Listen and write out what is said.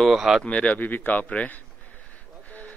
तो हाथ मेरे अभी भी कांप रहे हैं।